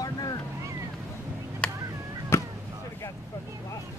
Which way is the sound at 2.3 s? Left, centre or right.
Left.